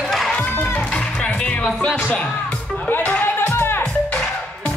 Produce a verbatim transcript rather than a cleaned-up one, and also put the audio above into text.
Корнеева Саша. Давай, давай, давай!